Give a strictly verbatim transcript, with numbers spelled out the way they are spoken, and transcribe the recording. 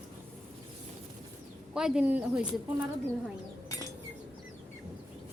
কয়দিন হয়েছে? পনেরো দিন হয়নি।